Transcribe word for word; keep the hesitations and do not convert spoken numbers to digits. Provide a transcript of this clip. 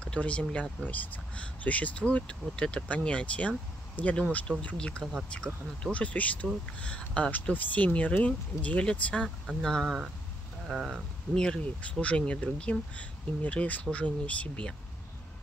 К которой Земля относится, существует вот это понятие, я думаю, что в других галактиках оно тоже существует, что все миры делятся на миры служения другим и миры служения себе.